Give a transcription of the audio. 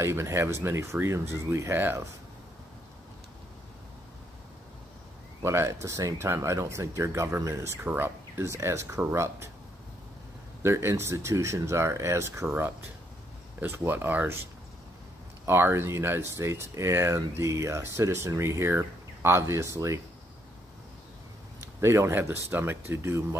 Even have as many freedoms as we have. But at the same time, I don't think their government is as corrupt. Their institutions are as corrupt as what ours are in the United States, and the citizenry here, obviously, they don't have the stomach to do